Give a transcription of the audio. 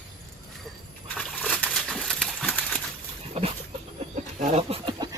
Aduh.